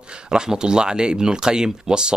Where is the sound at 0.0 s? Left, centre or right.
Right.